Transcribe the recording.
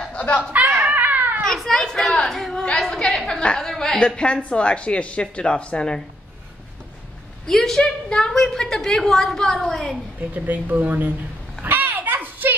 About to fall. It's like What's wrong? Guys, look at it from the other way. The pencil actually has shifted off center. You should, now we put the big water bottle in. Put the big blue one in. Hey, that's cheating.